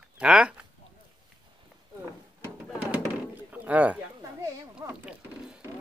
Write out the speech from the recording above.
ฮะ เออ